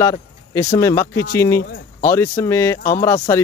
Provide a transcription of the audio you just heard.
इसमें मक्खी चीनी और इसमें अमृतसरी।